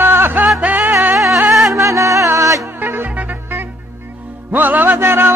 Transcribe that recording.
خاطر ملاي والله وزير.